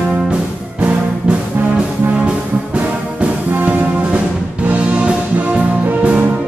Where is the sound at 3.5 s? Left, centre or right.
Right.